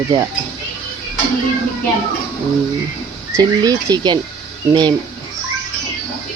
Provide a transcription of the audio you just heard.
Chilli chicken. Chilli chicken name.